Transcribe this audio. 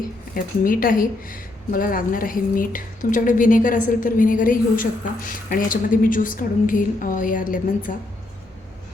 यात मीठ आहे, मला लागणार आहे मीठ. तुमच्याकडे व्हिनेगर असेल तर व्हिनेगरही घेऊ शकता. आणि याच्यामध्ये मी ज्यूस काढून घेईन या लेमनचा.